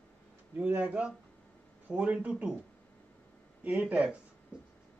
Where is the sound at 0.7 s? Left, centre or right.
Right.